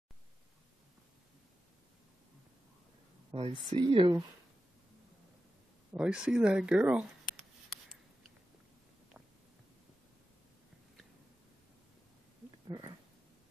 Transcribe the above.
I see you. I see that girl.